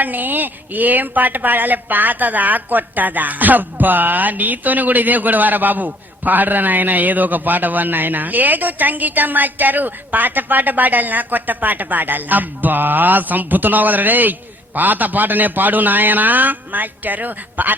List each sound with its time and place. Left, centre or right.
0.0 s speech: right